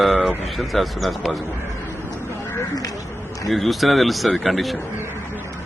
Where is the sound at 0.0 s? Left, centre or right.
Centre.